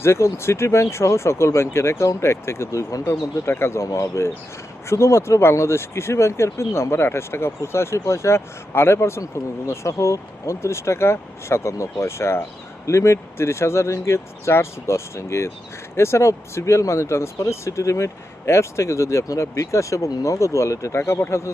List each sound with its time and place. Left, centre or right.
0.0 s speech: left
21.0 s speech: left